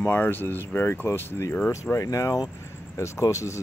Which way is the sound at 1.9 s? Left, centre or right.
Left.